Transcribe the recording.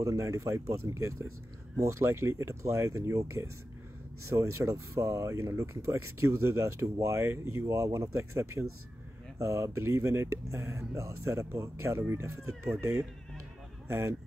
Than 95% cases. Most likely it applies in your case. So instead of looking for excuses as to why you are one of the exceptions, believe in it and set up a calorie deficit per day and